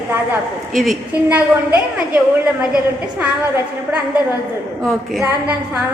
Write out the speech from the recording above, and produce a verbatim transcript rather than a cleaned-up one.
దాదాపు. ఇది చిన్నగా ఉండే మధ్య ఊళ్ళ మధ్యలో ఉంటే స్వామివారు వచ్చినప్పుడు అందరు వద్దురు. ఓకే. రాను రాను స్వామి.